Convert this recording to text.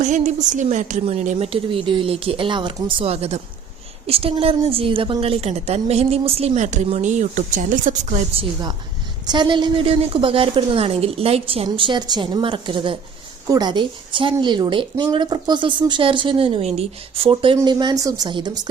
മെഹന്തി മുസ്ലിം മാട്രിമോണിയുടെ മറ്റൊരു വീഡിയോയിലേക്ക് എല്ലാവർക്കും സ്വാഗതം. ഇഷ്ടങ്ങളറിഞ്ഞ ജീവിത പങ്കാളി കണ്ടെത്താൻ മെഹന്തി മുസ്ലിം matrimony YouTube channel subscribe ചെയ്യുക. ചാനലിലെ വീഡിയോ നിങ്ങൾക്ക് ഉപകാരപ്പെടുന്നതാണെങ്കിൽ ലൈക്ക് ചെയ്യാനും ഷെയർ ചെയ്യാനും മറക്കരുത്. കൂടാതെ ചാനലിലൂടെ നിങ്ങളുടെ പ്രപ്പോസൽസും ഷെയർ ചെയ്യുന്നതിനു വേണ്ടി ഫോട്ടോയും ഡിമാൻഡ്സും സഹിതം.